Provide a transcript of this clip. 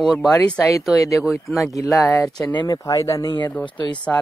और बारिश आई तो ये देखो इतना गीला है, चने में फायदा नहीं है दोस्तों इस साल।